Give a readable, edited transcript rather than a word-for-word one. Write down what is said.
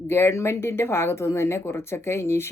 ഗവൺമെൻറ്റിൻ്റെ ഭാഗത്തു നിന്ന് തന്നെ കുറച്ചൊക്കെ.